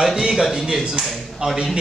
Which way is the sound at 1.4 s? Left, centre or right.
Right.